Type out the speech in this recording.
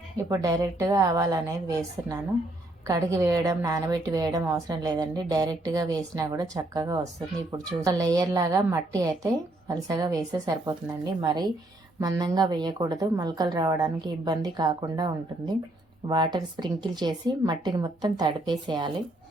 ఇప్పుడు డైరెక్ట్గా ఆవాలు అనేది వేస్తున్నాను. కడిగి వేయడం, నానబెట్టి వేయడం అవసరం లేదండి. డైరెక్ట్గా వేసినా కూడా చక్కగా వస్తుంది. ఇప్పుడు లేయర్ లాగా మట్టి అయితే పలసగా వేస్తే సరిపోతుందండి. మరి మందంగా వేయకూడదు, మొలకలు రావడానికి ఇబ్బంది కాకుండా ఉంటుంది. వాటర్ స్ప్రింకిల్ చేసి మట్టిని మొత్తం తడిపేసేయాలి.